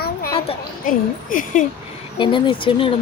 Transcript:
അത് എന്നെ നെച്ചുണ്ണി.